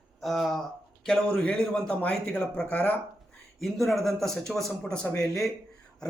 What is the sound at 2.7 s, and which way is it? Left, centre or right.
Speech, left.